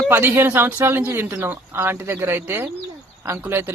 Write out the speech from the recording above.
15 సంవత్సరాల నుంచి తింటున్నాం ఆ ఆంటీ దగ్గర అయితే. అంకుల్ అయితే.